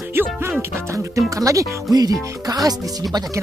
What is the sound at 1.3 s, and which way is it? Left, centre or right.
Speech, right.